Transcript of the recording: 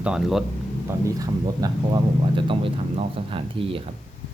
ตอนที่ทำรถนะ เพราะว่าผมอาจจะต้องไปทำนอกสถานที่ครับ